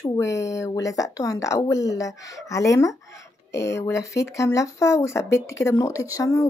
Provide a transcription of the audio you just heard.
ولزقته عند أول علامة، ولفيت كام لفة وثبت كده بنقطة شمع.